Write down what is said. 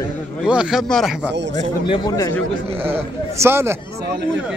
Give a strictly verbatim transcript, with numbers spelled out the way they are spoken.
واخا مرحبا. صالح. صالح.